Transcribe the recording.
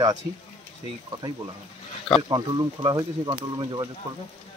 আছি সেই কথাই বলা হবে। কন্ট্রোল রুম খোলা হয়েছে, সেই কন্ট্রোল রুমে যোগাযোগ করবে।